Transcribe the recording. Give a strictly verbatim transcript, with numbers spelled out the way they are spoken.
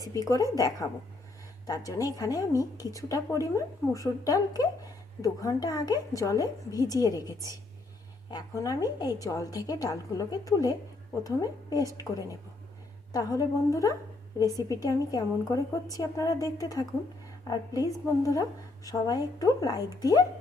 Recipe করে দেখাবো। তার জন্য এখানে আমি কিছুটা পরিমাণ মুসুর ডালকে দু ঘন্টা আগে জলে ভিজিয়ে রেখেছি। এখন আমি এই জল থেকে ডালগুলোকে তুলে প্রথমে পেস্ট করে নেব। তাহলে বন্ধুরা, রেসিপিটি আমি কেমন করে করছি আপনারা দেখতে থাকুন। আর প্লিজ বন্ধুরা, সবাই একটু লাইক দিয়ে।